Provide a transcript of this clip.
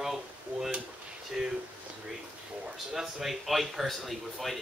1, 2, 3, 4. So that's the way I personally would fight it.